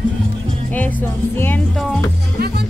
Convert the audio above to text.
Es un ciento.